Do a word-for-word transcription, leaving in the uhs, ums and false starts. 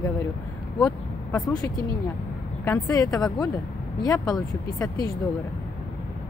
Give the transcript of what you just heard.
Говорю, вот, послушайте меня, в конце этого года я получу пятьдесят тысяч долларов.